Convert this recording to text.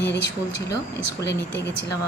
School ছিল, স্কুলে নিতে গেছিলাম।